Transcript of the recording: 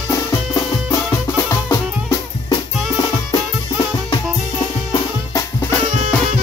(no speech)